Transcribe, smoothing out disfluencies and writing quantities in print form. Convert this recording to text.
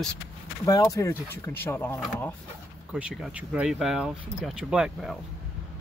This valve here that you can shut on and off. Of course, you got your gray valve, you got your black valve.